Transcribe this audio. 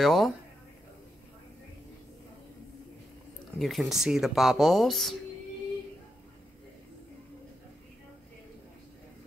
You can see the bubbles.